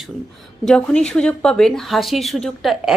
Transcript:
যখনই সুযোগ পাবেন হাসির সুযোগটা।